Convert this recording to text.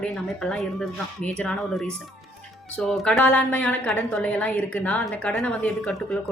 இந்த அமைப்பெல்லாம் இருந்தது தான் மேஜரான ஒரு ரீசன். ஸோ கடாலாண்மையான கடன் தொல்லையெல்லாம் இருக்குன்னா அந்த கடனை வந்து எப்படி கட்டுக்குள்ளே